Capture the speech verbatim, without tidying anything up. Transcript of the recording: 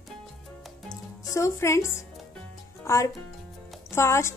So friends, our fast